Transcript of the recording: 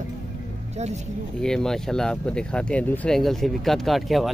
40 kilo. ये माशाल्लाह आपको दिखाते हैं दूसरे एंगल से भी कद काट के हवाले।